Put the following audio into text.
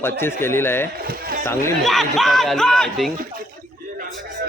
25 केलेला आहे. चांगली मोठी चितारी आलेली आहे I think.